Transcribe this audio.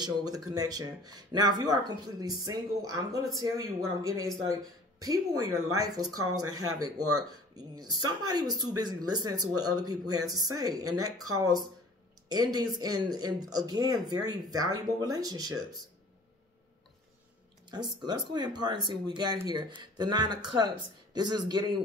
Or with a connection. Now, if you are completely single, I'm going to tell you what I'm getting is like people in your life was causing havoc, or somebody was too busy listening to what other people had to say, and that caused endings in again, very valuable relationships. Let's go ahead and part and see what we got here. The Nine of Cups. This is getting